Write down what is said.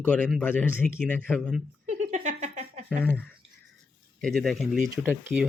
করেন, বাজারে যেয়ে কিনে খাবেন। হ্যাঁ, এই যে দেখেন লিচুটা কি।